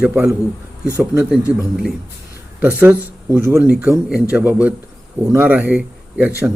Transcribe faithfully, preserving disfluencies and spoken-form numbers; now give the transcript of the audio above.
राज्यपाल होऊ, ही स्वप्न त्यांची भंगली. तसंच उज्ज्वल निकम यांच्याबाबत होणार आहे यात शंका.